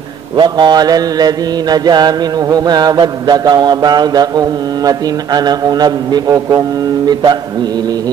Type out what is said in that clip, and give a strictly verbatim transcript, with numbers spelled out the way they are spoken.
وقال الذي نجا منهما وادكر بعد أمة أنا أنبئكم بتأويله.